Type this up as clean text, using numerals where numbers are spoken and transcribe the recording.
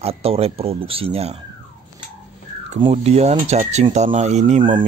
atau reproduksinya. Kemudian cacing tanah ini